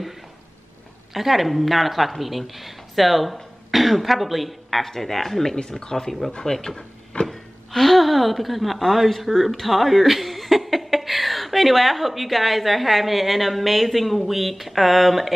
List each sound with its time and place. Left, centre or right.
1.1 s speech: centre
5.6 s speech: left; by 15.3 s centre